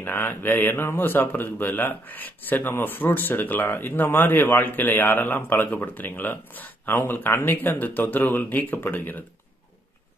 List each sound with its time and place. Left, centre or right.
0.0 s a man's voice: left